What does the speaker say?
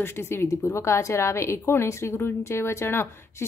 दृष्टीसी विधिपूर्वक आचरावे. एकोणे श्रीगुरूंचे वचन.